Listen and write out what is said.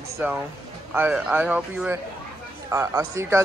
So I hope you. I'll see you guys.